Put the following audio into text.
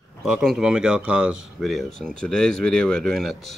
Welcome to Mommy Girl Cars videos. In today's video we're doing it.